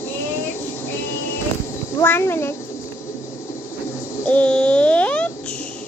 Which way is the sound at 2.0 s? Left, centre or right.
Centre.